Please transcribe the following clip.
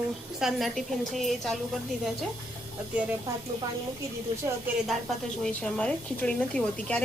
સાંજના ટિફિન છે એ ચાલુ કરી દીધા છે. અત્યારે ભાતનું પાણી મૂકી દીધું છે. અત્યારે દાળ ભાત જ હોય છે અમારે, ખીચડી નથી હોતી ક્યારે.